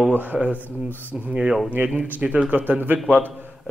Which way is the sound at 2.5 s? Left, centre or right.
Right.